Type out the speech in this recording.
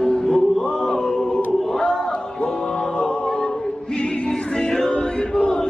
Oh, oh, oh, he's the only.